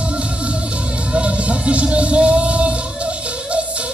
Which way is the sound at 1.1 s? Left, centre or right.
Right.